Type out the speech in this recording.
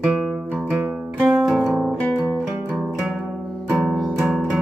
(no speech)